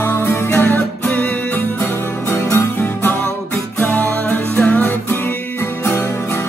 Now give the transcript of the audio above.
Longer blue, all because of you.